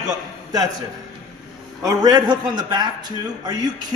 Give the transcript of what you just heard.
God, that's it. A red hook on the back too? Are you kidding?